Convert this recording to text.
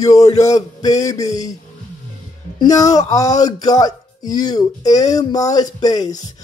You're the baby. Now I got you in my space.